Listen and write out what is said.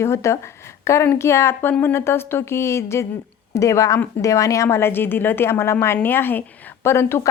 होतं. कारण की आपण म्हणत असतो की जे देवाने आम्हाला जे दिलं ते आम्हाला मान्य आहे, परंतु.